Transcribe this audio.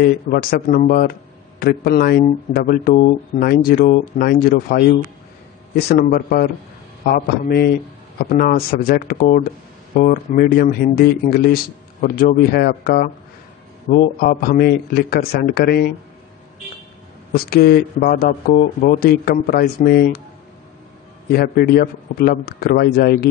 WhatsApp number 9992290905, इस number पर आप हमें अपना सब्जेक्ट कोड और मीडियम हिंदी, इंग्लिश और जो भी है आपका वो आप हमें लिखकर सेंड करें। उसके बाद आपको बहुत ही कम प्राइस में यह PDF उपलब्ध करवाई जाएगी।